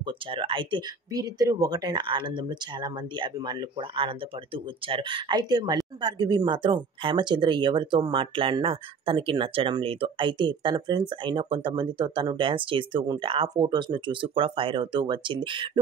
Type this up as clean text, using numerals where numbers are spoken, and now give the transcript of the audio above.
వచ్చారు. అయితే వీరిద్దరూ ఒకటైన ఆనందంలో చాలామంది అభిమానులు కూడా ఆనందపడుతూ వచ్చారు. అయితే మళ్ళీ భార్గవి మాత్రం హేమచంద్ర ఎవరితో మాట్లాడినా తనకి నచ్చడం లేదు. అయితే తన ఫ్రెండ్స్ అయినా కొంతమందితో తను డ్యాన్స్ చేస్తూ ఉంటే ఆ ఫొటోస్ను చూసి కూడా ఫైర్ అవుతూ వచ్చింది.